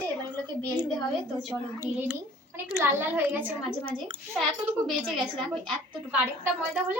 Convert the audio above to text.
এবার এগুলোকে বেলতে হবে, তো চলো বেলে নিই। মানে একটু লাল লাল হয়ে গেছে মাঝে মাঝে, তো এতটুকু বেঁচে গেছে দেখো, এতটুকু। আরেকটা ময়দা হলে।